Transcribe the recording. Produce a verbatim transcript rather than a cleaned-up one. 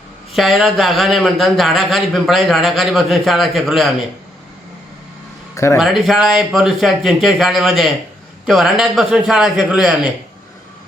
शाळेला जागा नाही म्हणताना झाडाखाली, पिंपळाई झाडाखाली बसून शाळा शिकलोय आम्ही. खरं आहे. मराठी शाळा आहे पलूसच्या चिंचे शाळेमध्ये, ते वरांड्यात बसून शाळा शिकलोय आम्ही.